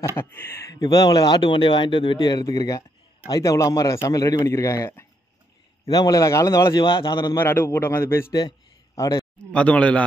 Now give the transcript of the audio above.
இப்போ தான் உங்களை ஆட்டு மண்டையை வாங்கிட்டு வந்து வெட்டி எடுத்துக்கிருக்கேன். அதுதான் அவ்வளோ அம்மா சமையல் ரெடி பண்ணிக்கிருக்காங்க. இதான் உங்களை காலையில் வேலை செய்வான், சாயந்தரம் இந்த மாதிரி அடுப்பு போட்டு உட்காந்து பேசிட்டு அப்படியே பார்த்து உங்களை.